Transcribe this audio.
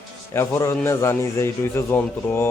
এরপর জানি যে এটা হইছে যন্ত্র।